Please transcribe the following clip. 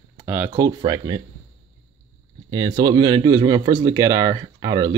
code fragment. And so what we're going to do is we're going to first look at our outer loop.